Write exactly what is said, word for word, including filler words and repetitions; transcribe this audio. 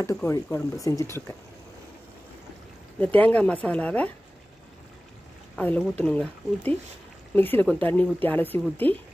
நாட்டுக்கோழி குழம்பு செஞ்சிட்ருக்கேன். இந்த தேங்காய் மசாலாவை அதில் ஊற்றணுங்க. ஊற்றி மிக்சியில் கொஞ்சம் தண்ணி ஊற்றி அலசி ஊற்றி.